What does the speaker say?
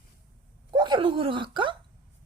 고기 먹으러 갈까?